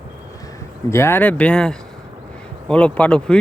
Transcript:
જ્યારે ભેંસ ઓલો પાડો.